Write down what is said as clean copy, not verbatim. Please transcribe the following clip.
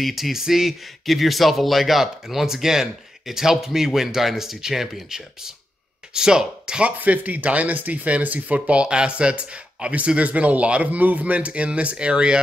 DTC. Give yourself a leg up. And once again, it's helped me win Dynasty championships. So, top 50 Dynasty fantasy football assets. Obviously, there's been a lot of movement in this area.